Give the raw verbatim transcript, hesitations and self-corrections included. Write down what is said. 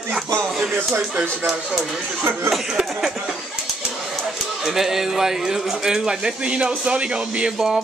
These bombs. Give me a PlayStation, I'll show you. And then and like, and like next thing you know, Sony gonna be involved.